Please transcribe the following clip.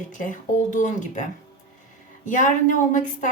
Olduğun gibi. Yarın ne olmak istersin?